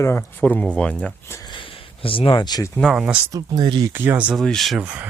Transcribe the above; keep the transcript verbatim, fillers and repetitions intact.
Формування. Значить, на наступний рік я залишив.